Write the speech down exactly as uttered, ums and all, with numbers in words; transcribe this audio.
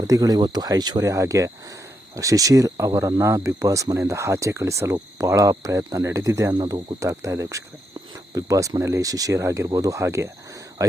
ಸ್ಪರ್ಧಿಗಳು ಇವತ್ತು ಐಶ್ವರ್ಯ ಹಾಗೆ ಶಿಶಿರ್ ಅವರನ್ನು ಬಿಗ್ ಬಾಸ್ ಮನೆಯಿಂದ ಆಚೆ ಕಳಿಸಲು ಭಾಳ ಪ್ರಯತ್ನ ನಡೆದಿದೆ ಅನ್ನೋದು ಗೊತ್ತಾಗ್ತಾ ಇದೆ ವೀಕ್ಷಕರೇ. ಬಿಗ್ ಬಾಸ್ ಮನೆಯಲ್ಲಿ ಶಿಶಿರ್ ಆಗಿರ್ಬೋದು ಹಾಗೆ.